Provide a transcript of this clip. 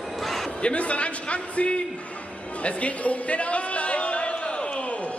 Ihr müsst an einem Strang ziehen. Es geht um den Ausgleich. Oh!